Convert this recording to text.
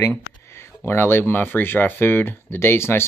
When I label my freeze-dried food, the date's nice.